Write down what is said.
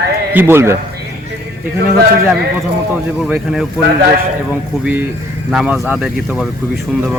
কি বলবে? এখানে হচ্ছে যে আমি প্রথমত যে বলবো, এখানে পরিবেশ এবং খুবই নামাজ আদায়কৃতভাবে খুবই সুন্দর।